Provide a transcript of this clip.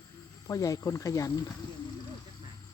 พ่อใหญ่คนขยัน